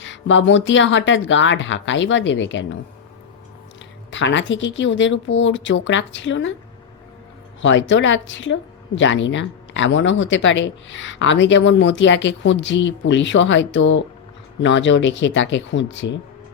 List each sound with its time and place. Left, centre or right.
0.0 s speech: left
4.1 s speech: left
7.6 s speech: left